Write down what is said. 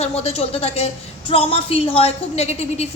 মধ্যে চলতে থাকে, ট্রমা ফিল হয়, খুব নেগেটিভিটি।